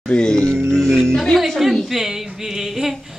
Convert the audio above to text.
Baby. Baby.